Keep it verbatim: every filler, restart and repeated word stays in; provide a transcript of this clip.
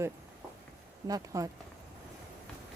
Not hot.